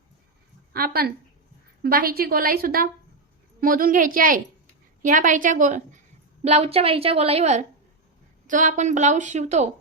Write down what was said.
आपण बाहीची गोलाईसुद्धा मोजून घ्यायची आहे. ह्या ब्लाऊजच्या बाहीच्या गोलाईवर जो आपण ब्लाऊज शिवतो.